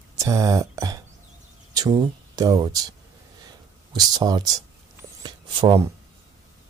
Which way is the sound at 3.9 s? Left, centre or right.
Centre.